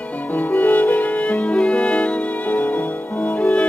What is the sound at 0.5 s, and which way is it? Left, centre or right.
Music, left.